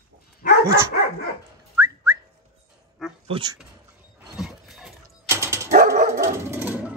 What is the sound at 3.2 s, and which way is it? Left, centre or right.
Speech, centre.